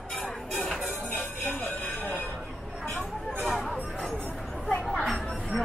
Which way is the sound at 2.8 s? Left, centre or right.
Left.